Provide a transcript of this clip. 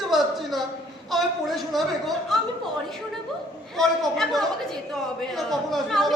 পারছি না, আমি পড়ে শোনাবে গো? আমি পরে শোনাবো। পরে কখন বলো? এখন আমাকে যেতে হবে। না, কখন আসবে? আমি।